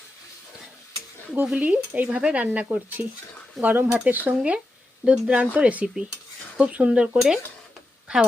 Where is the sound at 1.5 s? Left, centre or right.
Right.